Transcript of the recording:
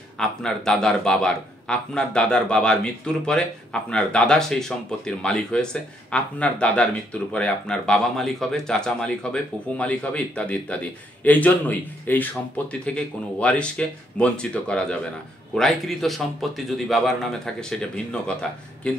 আপনার দাদার বাবার, আপনার দাদার বাবার মৃত্যুর পরে আপনার দাদা সেই সম্পত্তির মালিক হয়েছে, আপনার দাদার মৃত্যুর পরে আপনার বাবা মালিক হবে, চাচা মালিক হবে, ফুফু মালিক হবে, ইত্যাদি ইত্যাদি। এই জন্যই এই সম্পত্তি থেকে কোনো ওয়ারিশকে বঞ্চিত করা যাবে না। ক্রয়কৃত সম্পত্তি যদি বাবার নামে থাকে সেটা ভিন্ন কথা, কিন্তু